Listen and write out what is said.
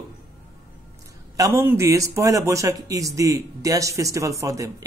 Among this, Pohela Boishakh is the dash festival for them.